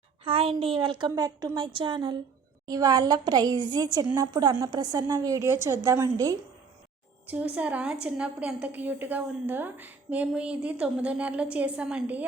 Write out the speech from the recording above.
Hi అండి, welcome back to my channel. ఇవాళ ప్రైజీ చిన్నప్పుడు అన్నప్రసన్న వీడియో చూద్దామండి. చూసారా చిన్నప్పుడు ఎంత క్యూట్గా ఉందో. మేము ఇది 9వ నెలలో చేసామండి.